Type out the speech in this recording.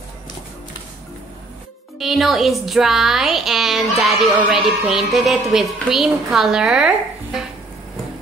Volcano is dry and Daddy already painted it with cream color.